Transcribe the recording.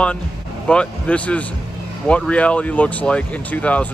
But this is what reality looks like in 2000.